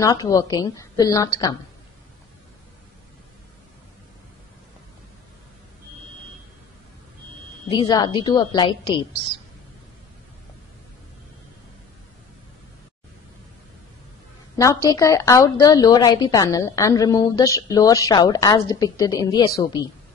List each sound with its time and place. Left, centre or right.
0.0 s a woman's voice: centre
7.7 s a woman's voice: centre
14.6 s a woman's voice: centre